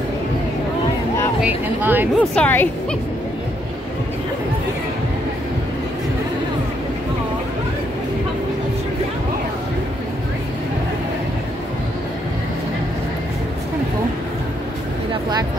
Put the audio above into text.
I am not waiting in line. Ooh, sorry. It's kind of cool. They got black